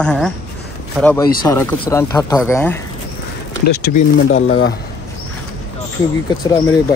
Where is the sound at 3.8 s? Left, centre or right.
Left.